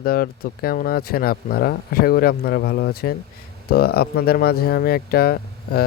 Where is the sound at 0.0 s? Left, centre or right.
Left.